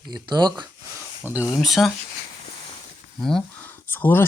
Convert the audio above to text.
І так, подивимося. Ну, схоже.